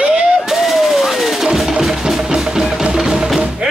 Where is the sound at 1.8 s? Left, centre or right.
Centre.